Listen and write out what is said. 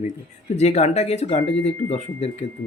তো যে গানটা গেয়েছো, গানটা যদি একটু দর্শকদেরকে তুমি।